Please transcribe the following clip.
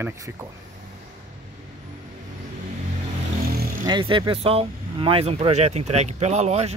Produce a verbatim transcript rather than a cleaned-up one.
Que ficou. É isso aí, pessoal. Mais um projeto entregue pela loja.